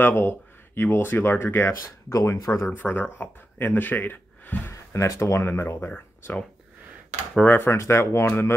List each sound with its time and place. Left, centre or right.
0.0 s speech: left
2.1 s speech: left
2.7 s speech: left
4.6 s speech: left
7.4 s speech: left